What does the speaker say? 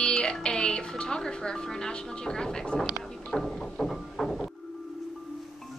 A photographer for National Geographic, so I think that would be pretty cool.